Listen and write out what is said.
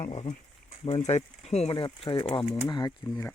ออกเบิร์นใส่หูมันเลยครับใส่อ้อมหมูนะหากินนี่แหละ